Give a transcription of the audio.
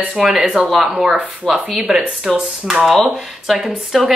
This one is a lot more fluffy, but it's still small, so I can still get